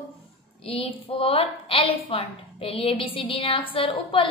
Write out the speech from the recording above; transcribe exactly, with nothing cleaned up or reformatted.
E for elephant. પેલી ABCD ના અક્ષર ઉપર.